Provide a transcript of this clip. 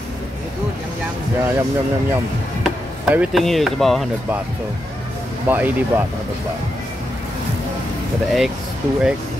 Very good, yum yum. Yeah, yum yum yum yum. Everything here is about 100 baht, so about 80 baht, 100 baht. Got the eggs, two eggs.